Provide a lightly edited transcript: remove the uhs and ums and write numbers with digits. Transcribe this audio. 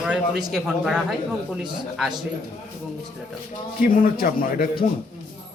পরে পুলিশকে ফোন করা হয় এবং পুলিশ আসে এবং ছেলেটা। কি মনে হচ্ছে আপনার, এটা খুন?